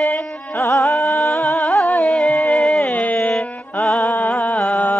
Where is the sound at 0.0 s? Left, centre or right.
Left.